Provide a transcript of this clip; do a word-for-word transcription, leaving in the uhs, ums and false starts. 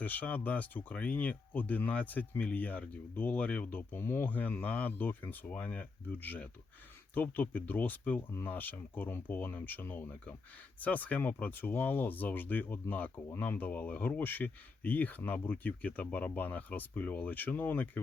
С Ш А дасть Україні одинадцять мільярдів доларів допомоги на дофінансування бюджету, тобто під розпил нашим корумпованим чиновникам. Ця схема працювала завжди однаково. Нам давали гроші, їх на бруківки та барабанах розпилювали чиновники.